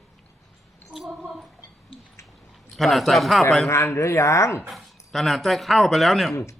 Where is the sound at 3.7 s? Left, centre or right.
Left.